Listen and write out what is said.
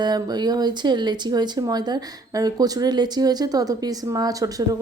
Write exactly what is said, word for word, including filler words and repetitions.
ইয়ে হয়েছে, লেচি হয়েছে ময়দার, কচুরের লেচি হয়েছে, তত পিস মা ছোটো ছোটো।